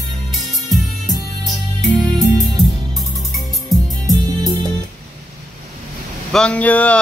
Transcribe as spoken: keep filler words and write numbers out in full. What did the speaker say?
Vâng, như.